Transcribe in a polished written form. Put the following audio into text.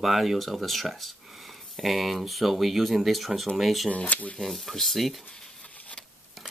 Values of the stress. And so we're using these transformations, we can proceed.